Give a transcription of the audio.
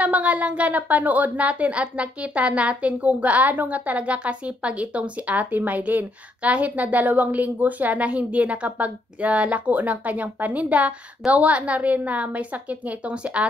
Mga langga, na panood natin at nakita natin kung gaano nga talaga kasipag itong si Ate Mylene. Kahit na 2 linggo siya na hindi nakapaglako ng kanyang paninda, gawa na rin na may sakit nga itong si